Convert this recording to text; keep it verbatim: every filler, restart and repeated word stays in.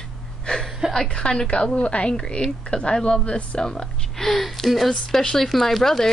I kind of got a little angry because I love this so much. And it was especially for my brother.